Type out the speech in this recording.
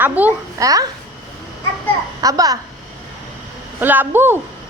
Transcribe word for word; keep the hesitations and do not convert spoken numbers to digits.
আব্বু, হ্যাঁ আব্বা বলো, আব্বু।